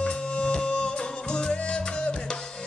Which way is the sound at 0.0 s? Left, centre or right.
Left.